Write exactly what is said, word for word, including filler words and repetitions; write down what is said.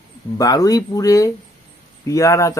বারুইপুরে পিয়ারা।